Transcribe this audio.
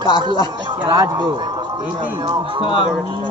Raj bro.